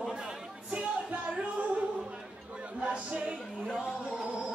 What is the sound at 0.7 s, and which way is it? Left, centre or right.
Music, right.